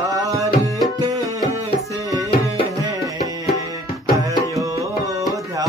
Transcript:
कैसे हैं अयोध्या।